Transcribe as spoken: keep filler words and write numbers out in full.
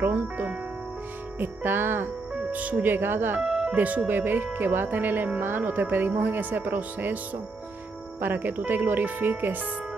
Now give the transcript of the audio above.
Pronto está su llegada de su bebé que va a tener en mano. Te pedimos en ese proceso para que tú te glorifiques.